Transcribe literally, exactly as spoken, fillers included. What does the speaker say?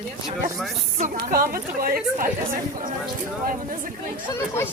Сумками твоїх з хати. Мене закрили.